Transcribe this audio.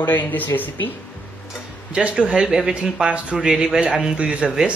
In this recipe. Just to help everything pass through really well, I'm going to use a whisk.